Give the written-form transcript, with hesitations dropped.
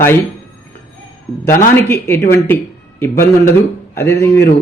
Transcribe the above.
ధనానికి ఎటువంటి ఇబ్బంది ఉండదు. అదేవిధంగా వీరు.